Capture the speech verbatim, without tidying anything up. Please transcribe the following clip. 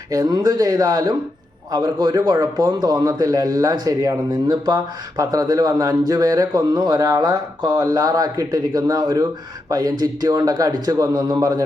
എന്തു ചെയ്താലും അവർക്കൊരു കുഴപ്പവും തോന്നത്തില്ല, എല്ലാം ശരിയാണ്. ഇന്നിപ്പോൾ പത്രത്തിൽ വന്ന അഞ്ചു പേരെ കൊന്നു, ഒരാളെ കൊല്ലാറാക്കിയിട്ടിരിക്കുന്ന ഒരു പയ്യൻ ചിറ്റി കൊണ്ടൊക്കെ അടിച്ച് കൊന്നെന്നും പറഞ്ഞിട്ട്.